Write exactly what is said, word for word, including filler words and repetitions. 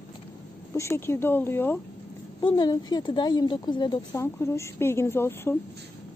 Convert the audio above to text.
Bu şekilde oluyor. Bunların fiyatı da yirmi dokuz lira doksan kuruş. Bilginiz olsun.